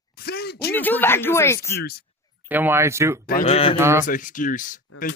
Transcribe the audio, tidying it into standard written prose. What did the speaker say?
Thank you We need to for giving us an evacuate! excuse. Then why you? Thank you for giving us an excuse. Thank